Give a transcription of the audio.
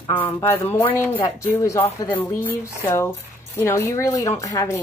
By the morning, that dew is off of them leaves, so, you know, you really don't have any